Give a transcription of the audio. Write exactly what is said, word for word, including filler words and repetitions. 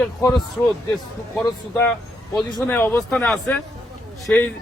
খরস্রোত, যে খরস্রোতা পজিশনে অবস্থানে আছে, সেই।